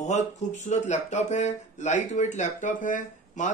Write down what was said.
बहुत खूबसूरत लैपटॉप है, light weight laptop है।